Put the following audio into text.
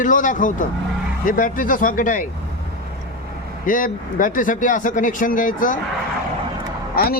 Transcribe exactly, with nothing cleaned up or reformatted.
Low दाखवतं. हे बॅटरीचं socket आहे. हे बॅटरीसाठी असं कनेक्शन द्यायचं आणि.